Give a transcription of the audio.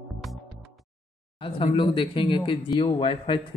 आज हम लोग देखेंगे कि जियो वाईफाई।